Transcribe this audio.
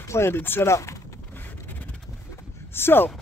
planned and set up. So,